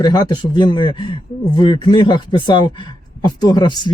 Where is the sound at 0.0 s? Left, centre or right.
Centre.